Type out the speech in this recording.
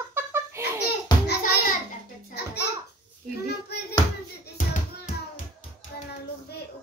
Ate, Salad. Ate, Pwede. Ano pwede mo sa isagol ng kanang lubi?